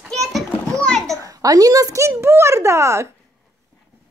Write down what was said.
Скейтбордах. Они на скейтбордах.